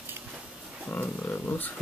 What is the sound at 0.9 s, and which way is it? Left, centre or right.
Speech, left.